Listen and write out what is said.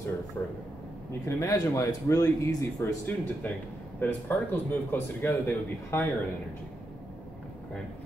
Or further. You can imagine why it's really easy for a student to think that as particles move closer together, they would be higher in energy. Okay?